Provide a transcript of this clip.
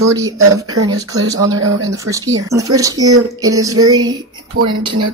Majority of hernias close on their own in the first year. In the first year, it is very important to note.